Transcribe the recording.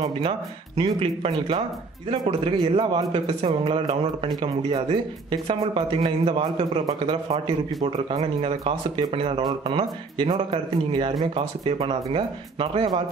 அப்படின்னா new click பண்ணிக்கலாம். இதில் கொடுத்துருக்க எல்லா வால்பேப்பர்ஸையும் உங்களால் டவுன்லோட் பண்ணிக்க முடியாது. எக்ஸாம்பிள் பார்த்தீங்கன்னா இந்த வால்பேப்பர் பக்கத்தில் 40 ருபி போட்டிருக்காங்க. நீங்கள் அதை காசு பே பண்ணி தான் டவுன்லோட் பண்ணணும். என்னோட கருத்து, நீங்கள் யாருமே காசு பே பண்ணாதுங்க. நிறைய.